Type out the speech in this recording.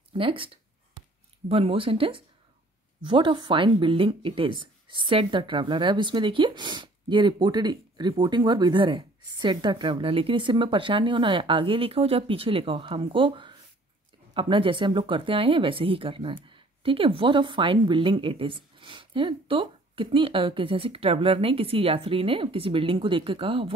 Next one more sentence, what a fine building it is said the traveller. अब इसमें देखिए ये reporting verb इधर है, said the traveller, लेकिन इससे मैं परेशान नहीं होना है, आगे लिखा हो या पीछे लिखा हो, हमको अपना जैसे हम लोग करते आए हैं वैसे ही करना है, ठीक है। What a fine building it is, है तो कितनी जैसे ट्रैवलर ने, किसी यात्री ने किसी बिल्डिंग को देख के कहा।